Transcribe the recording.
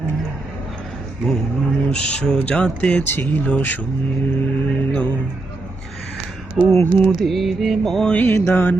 মনুষ্য যাতে ছিল শূন্য। উহুদের ময়দানে।